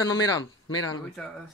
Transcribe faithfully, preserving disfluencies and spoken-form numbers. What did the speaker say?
No miran, mira. Ahorita.